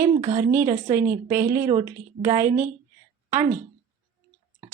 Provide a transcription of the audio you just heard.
એમ ઘરની રસોઈની પહેલી રોટલી ગાયને અને.